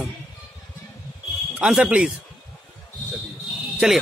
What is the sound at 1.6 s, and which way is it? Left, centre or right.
Speech, centre.